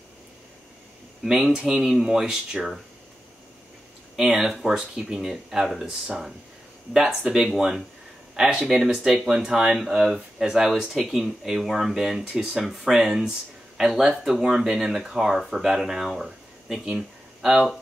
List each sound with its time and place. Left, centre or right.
1.5 s speech: centre
4.2 s speech: centre
6.9 s speech: centre